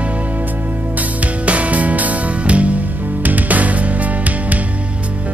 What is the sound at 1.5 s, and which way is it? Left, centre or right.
Music, right.